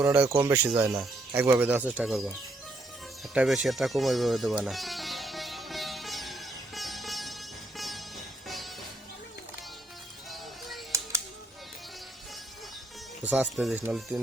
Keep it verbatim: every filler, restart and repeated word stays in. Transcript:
কোনোটা কম বেশি যায় না, একভাবে দেওয়ার চেষ্টা করবা, একটা বেশি একটা কম ওইভাবে দেবা না। আস্তে দিস নাহলে।